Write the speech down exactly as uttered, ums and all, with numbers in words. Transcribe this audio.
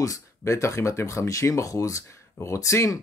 בטח אם אתם חמישים אחוז רוצים.